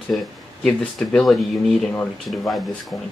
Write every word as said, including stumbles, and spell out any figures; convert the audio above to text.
To give the stability you need in order to divide this coin.